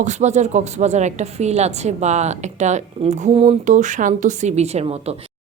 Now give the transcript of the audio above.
কক্সবাজার কক্সবাজার একটা ফিল আছে বা একটা ঘুমন্ত শান্ত সি বিচের মতো।